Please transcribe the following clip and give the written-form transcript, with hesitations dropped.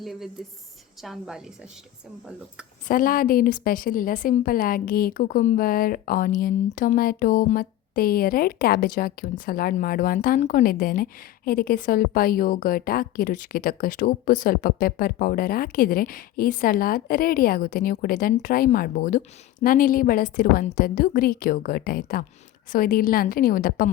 With this chandbalis ಅಷ್ಟೇ, simple look. Salad ಏನು special ಇಲ್ಲ, ಸಿಂಪಲ್ ಆಗಿ cucumber, onion, tomato ಮತ್ತು ರೆಡ್ ಕ್ಯಾಬೇಜ್ ಹಾಕಿ ಒಂದು ಸಲಾಡ್ ಮಾಡುವ ಅಂತ ಅಂದ್ಕೊಂಡಿದ್ದೇನೆ. ಇದಕ್ಕೆ ಸ್ವಲ್ಪ ಯೋಗರ್ಟ್ ಹಾಕಿ, ರುಚಿಗೆ ತಕ್ಕಷ್ಟು ಉಪ್ಪು, ಸ್ವಲ್ಪ ಪೆಪ್ಪರ್ ಪೌಡರ್ ಹಾಕಿದರೆ ಈ ಸಲಾಡ್ ರೆಡಿ ಆಗುತ್ತೆ. ನೀವು ಕೂಡ ಇದನ್ನು ಟ್ರೈ ಮಾಡ್ಬೋದು. ನಾನಿಲ್ಲಿ ಬಳಸ್ತಿರುವಂಥದ್ದು ಗ್ರೀಕ್ ಯೋಗರ್ಟ್, ಆಯಿತಾ? ಸೊ ಇದಿಲ್ಲ ಅಂದರೆ ನೀವು ದಪ್ಪ.